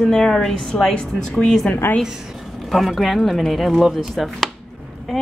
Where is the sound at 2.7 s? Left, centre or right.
Centre.